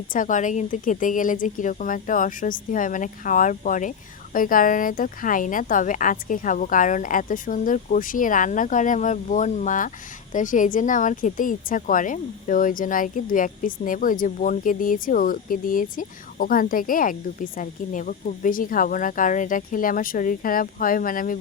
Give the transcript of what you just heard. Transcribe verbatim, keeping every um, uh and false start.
ইচ্ছা করে, কিন্তু খেতে গেলে যে কীরকম একটা অস্বস্তি হয় মানে খাওয়ার পরে, ওই কারণে তো খাই না। তবে আজকে খাবো, কারণ এত সুন্দর কষিয়ে রান্না করে আমার বোন মা, তো সেই জন্য আমার খেতে ইচ্ছা করে। তো ওই জন্য আর কি দু এক পিস নেবো। ওই যে বোনকে দিয়েছি, ওকে দিয়েছি, ওখান থেকে এক দু পিস আর কি নেবো। খুব বেশি খাবো না, কারণ এটা খেলে আমার শরীর খারাপ হয়, মানে আমি।